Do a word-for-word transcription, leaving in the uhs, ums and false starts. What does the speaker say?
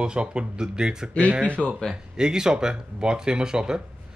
Shop को देख सकते हैं। एक ही शॉप है, एक ही शॉप है, बहुत फेमस शॉप है।